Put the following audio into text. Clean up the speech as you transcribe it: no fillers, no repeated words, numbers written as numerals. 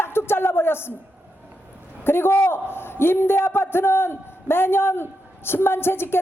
싹둑 잘라버렸습니다. 그리고 임대 아파트는 매년 10만 채 짓겠다.